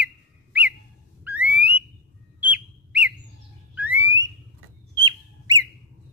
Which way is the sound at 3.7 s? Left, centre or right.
Centre.